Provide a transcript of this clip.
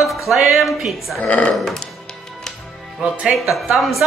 Clam pizza. We'll take the thumbs